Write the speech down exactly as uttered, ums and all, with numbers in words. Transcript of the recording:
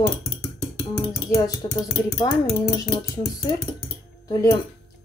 Сделать что-то с грибами. Мне нужен, в общем, сыр. То ли